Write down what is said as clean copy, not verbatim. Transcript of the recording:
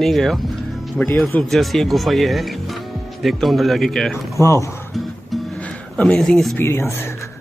नहीं गया, बट ये उस जैसी एक गुफा ये है, देखता हूँ अंदर जाके क्या है। वाह, अमेजिंग एक्सपीरियंस।